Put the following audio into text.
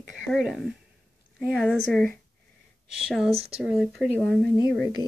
Curtum. Yeah, those are shells. It's a really pretty one my neighbor gave.